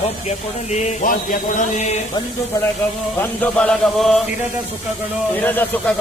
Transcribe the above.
ಭೋಗ್ಯ ಕೊಡಲಿ. ಭಾಗ್ಯ ಕೊಡಲಿ. ಬಂಧು ಬಳಗವು. ಬಂಧು ಬಳಗವು. ಸ್ಥಿರದ ಸುಖಗಳು. ಸ್ಥಿರದ ಸುಖ.